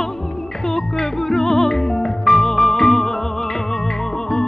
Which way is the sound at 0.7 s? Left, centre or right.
Centre.